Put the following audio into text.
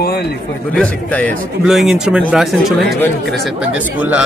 भुरगे शिकता, yes. Blowing instrument, brass instrument. Even crescent तांचे स्कूल.